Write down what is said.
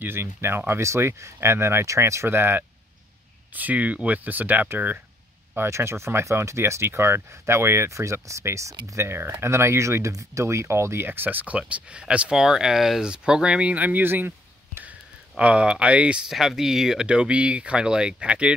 using now, obviously, and then I transfer that to with this adapter. I transfer from my phone to the SD card. That way it frees up the space there. And then I usually delete all the excess clips. As far as programming I'm using, I have the Adobe kind of like package.